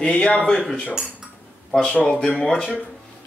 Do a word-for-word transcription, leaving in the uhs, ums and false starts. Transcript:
И я выключил. Пошел дымочек.